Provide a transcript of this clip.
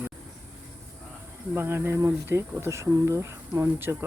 বাগানের মধ্যে কত সুন্দর মঞ্চ।